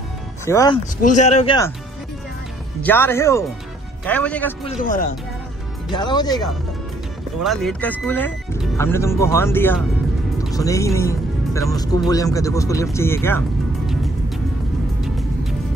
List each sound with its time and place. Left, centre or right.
0.5 s speech: centre
2.8 s speech: centre
5.9 s speech: centre
7.4 s speech: centre